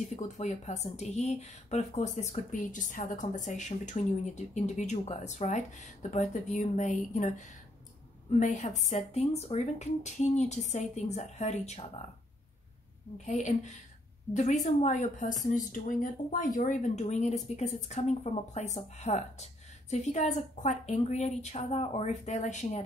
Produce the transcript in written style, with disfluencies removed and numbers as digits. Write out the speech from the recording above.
Difficult for your person to hear, but of course this could be just how the conversation between you and your individual goes, right? The both of you may have said things or even continue to say things that hurt each other. Okay, and the reason why your person is doing it, or why you're even doing it, is because it's coming from a place of hurt. So if you guys are quite angry at each other, or if they're lashing out